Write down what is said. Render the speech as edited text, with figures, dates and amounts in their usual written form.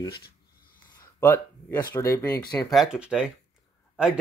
But yesterday being St. Patrick's Day, I